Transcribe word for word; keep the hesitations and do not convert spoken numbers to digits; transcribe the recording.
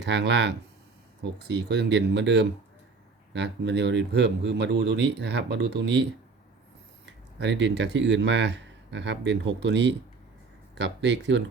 ทางล่าง หก สี่ ก็ยังเด่นเหมือนเดิม นะมันจะเด่นเพิ่มคือมาดูตรงนี้นะครับ มาดูตรงนี้ อันนี้เด่นจากที่อื่นมานะครับ เด่น หก ตัวนี้ กับเลขที่มัน